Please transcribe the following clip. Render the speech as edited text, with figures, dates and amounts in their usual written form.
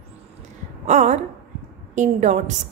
Or in dots.